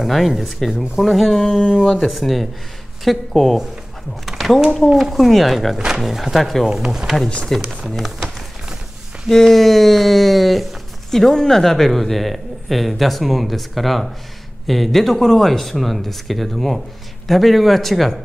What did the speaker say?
ないんですけれども、この辺はですね、結構協同組合がですね、畑を持ったりしてですね、でいろんなラベルで出すもんですから、出所は一緒なんですけれども、ラベルが違っ